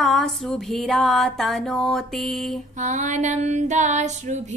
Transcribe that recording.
आनन्दाश्रुभिरातनोति। आनन्दाश्रुभिरातनोति।